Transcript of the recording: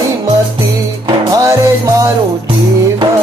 મતી, હરે મારું જીવન.